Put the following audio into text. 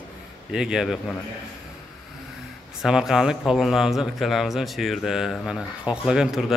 Gap yo'q mana. Samarqandlik polvonlarimiz ham, ukalarimiz ham shu yerda. Mana xohlagan turda.